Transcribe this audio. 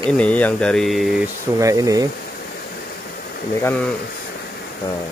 Ini yang dari sungai ini kan.